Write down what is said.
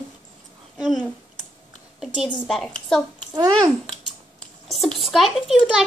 But these is better. So, subscribe if you would like.